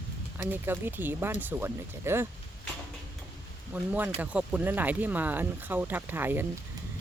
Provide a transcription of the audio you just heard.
อันนี้ก็วิถีบ้านสวนเลยจ้ะเด้อ ม่วนๆ ก็ขอบคุณหลายๆ ที่มาเข้าทักทายอัน